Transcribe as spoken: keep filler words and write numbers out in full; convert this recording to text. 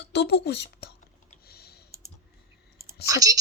또 보고 싶다. 같이.